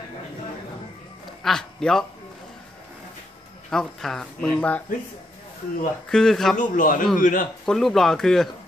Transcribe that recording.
อ่ะ เดี๋ยว เอาถ่ามึงว่า เฮ้ย คือว่ะ คือครับ รูปหล่อนั่นคือเนอะ คนรูปหล่อคือ